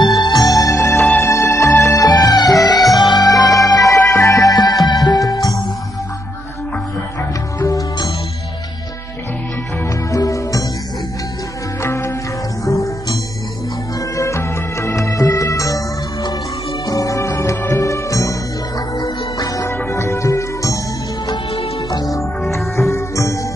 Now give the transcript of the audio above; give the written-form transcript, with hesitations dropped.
(no speech)